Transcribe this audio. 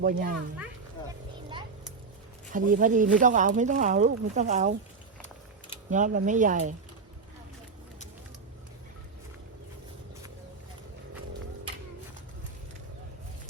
บ่ใหญ่ พอดีพอดีไม่ต้องเอาไม่ต้องเอาลูกไม่ต้องเอา ยอดมันไม่ใหญ่